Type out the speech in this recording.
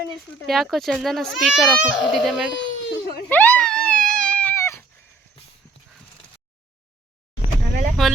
ಯಾಕೋ ಚಂದನ speaker of ಆಗ್ಬಿಟ್ಟಿದೆ madam. ಆಮೇಲೆ.